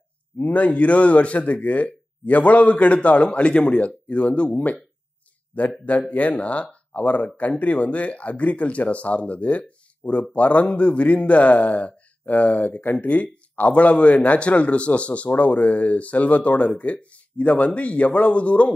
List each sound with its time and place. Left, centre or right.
0.4 s speech: left
5.9 s speech: left